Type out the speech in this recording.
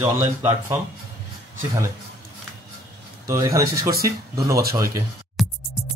Online platform সেখানে। তো এখানে শেষ করছি, ধন্যবাদ সবাইকে।